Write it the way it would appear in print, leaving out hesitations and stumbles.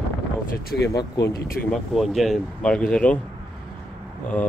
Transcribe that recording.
저 축에 맞고 이제 이 축에 맞고 이제 말 그대로.